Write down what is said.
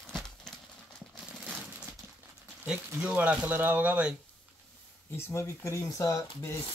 एक यो वाला कलर आओगा भाई, इसमें भी क्रीम सा बेस।